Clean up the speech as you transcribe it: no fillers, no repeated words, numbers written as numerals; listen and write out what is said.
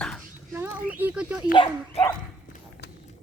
Nanga umiikot yung ibon.